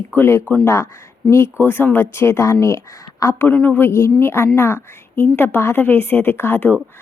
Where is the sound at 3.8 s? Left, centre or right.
Left.